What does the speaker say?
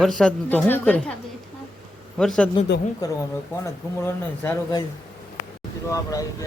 વરસાદનું તો શું કરે? બેઠા બેઠા. વરસાદનું તો શું કરવાનું હોય? કોને ઘુમડવાનું? સારું ગાઈઝ, મિત્રો, આપણે આવી ગયા.